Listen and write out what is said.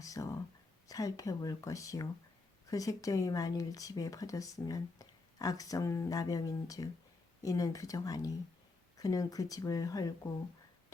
살펴볼 것이요 그 색점이 만일 집에 퍼졌으면 악성 나병인즉 이는 부정하니 그는 그 집을 헐고.